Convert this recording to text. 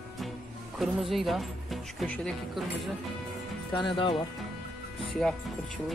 Kırmızıyla şu köşedeki kırmızı bir tane daha var. Siyah kırçılı.